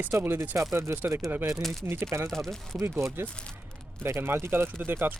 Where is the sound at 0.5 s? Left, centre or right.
Right.